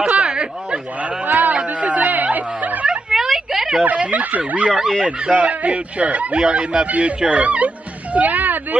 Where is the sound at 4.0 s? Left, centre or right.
Right.